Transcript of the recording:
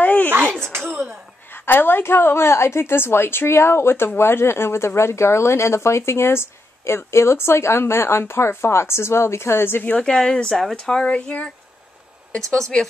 Mine's cooler. I like how I picked this white tree out with the red garland, and the funny thing is, it looks like I'm part fox as well, because if you look at his avatar right here, it's supposed to be a